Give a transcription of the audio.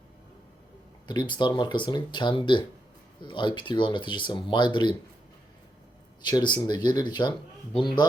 Dreamstar markasının kendi IPTV oynatıcısı My Dream içerisinde gelirken bunda